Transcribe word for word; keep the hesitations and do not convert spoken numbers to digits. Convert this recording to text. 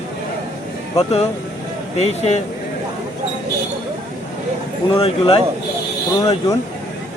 গত তেইশে পনেরোই জুলাই, পনেরোই জুন।